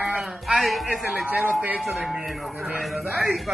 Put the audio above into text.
Ay, ese lechero te echo de menos, de menos. Ay.